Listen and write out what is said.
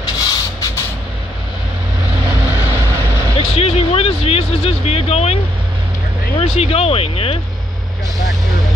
Excuse me, where is this via going? Where is he going, eh?